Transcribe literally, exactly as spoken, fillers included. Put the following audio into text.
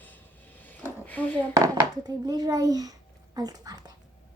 Może ja pokażę tutaj bliżej, ale twarde.